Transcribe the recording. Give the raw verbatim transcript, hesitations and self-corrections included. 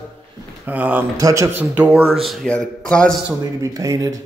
Um, touch up some doors. Yeah, the closets will need to be painted.